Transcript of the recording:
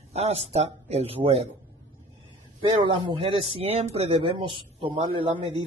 Hasta el ruedo. Pero las mujeres siempre debemos tomarle la medida.